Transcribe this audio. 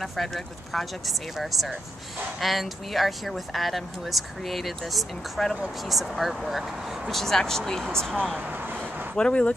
Frederick with Project Save Our Surf. And we are here with Adam, who has created this incredible piece of artwork, which is actually his home. What are we looking